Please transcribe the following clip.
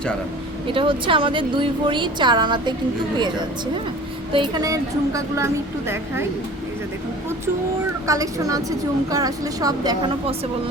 4 আনা। এটা হচ্ছে আমাদের 2 ভরি 4 আনাতে কিন্তু পেয়ে যাচ্ছে। হ্যাঁ, তো এখানে ঝুমকাগুলো আমি একটু দেখাই। এই যে দেখুন, প্রচুর কালেকশন আছে ঝুমকার, আসলে সব দেখানো পসিবল।